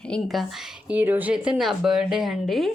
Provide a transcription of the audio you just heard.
ఇంకా ఈరోజైతే నా బర్త్డే అండి.